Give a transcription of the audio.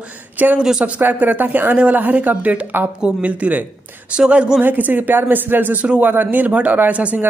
Channel को जो subscribe करें ताकि आने वाला हर एक अपडेट आपको मिलती रहे। सो गाइस, गुम है किसी के प्यार में सीरियल से शुरू हुआ था नील भट्ट और आयशा सिंह।